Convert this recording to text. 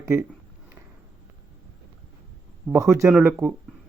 బహుజనులకు.